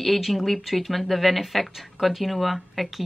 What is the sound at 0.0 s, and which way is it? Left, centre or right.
Speech, centre.